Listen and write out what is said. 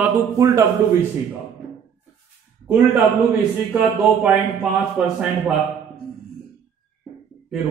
दूं कुल डब्ल्यूबीसी का 2.5% भाग के।